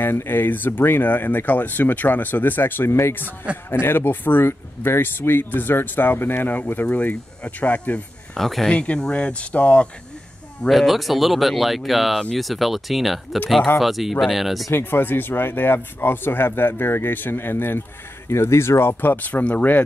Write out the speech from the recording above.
And a Zebrina, and they call it Sumatrana. So this actually makes an edible fruit, very sweet dessert style banana with a really attractive pink and red stalk. Red. It looks a little bit like Musa velutina, the pink fuzzy bananas. The pink fuzzies, right? They also have that variegation, and then, you know, these are all pups from the red.